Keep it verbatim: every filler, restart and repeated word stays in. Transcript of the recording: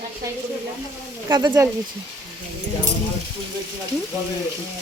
কাদা জল কিছু।